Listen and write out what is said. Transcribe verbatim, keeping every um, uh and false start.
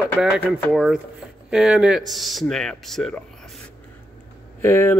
Back and forth, and it snaps it off. And